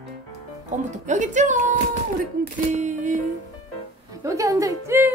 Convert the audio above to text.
껌부터 여기 있지롱. 우리 꽁치 여기 앉아있지?